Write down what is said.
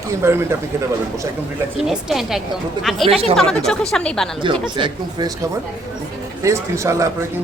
Environment আপনি খেতে পারবেন বসে, একদম রিল্যাক্স। ইনস্ট্যান্ট একদম। আর এটা কিন্তু আমাদের চোখের সামনেই বানালো, ঠিক আছে? একদম ফ্রেশ খাবার, টেস্ট ইনশাআল্লাহ আপনারা কিন্তু।